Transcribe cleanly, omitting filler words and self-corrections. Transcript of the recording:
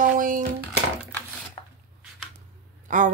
Going. All